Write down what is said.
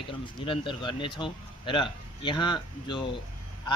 कार्यक्रम निरन्तर गर्नेछौँ र यहाँ जो।